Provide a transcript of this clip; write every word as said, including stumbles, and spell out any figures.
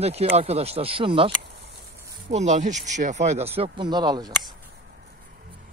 Arkadaşlar şunlar, bunların hiçbir şeye faydası yok. Bunları alacağız.